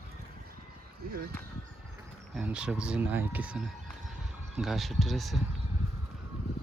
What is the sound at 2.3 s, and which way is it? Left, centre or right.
Speech, centre.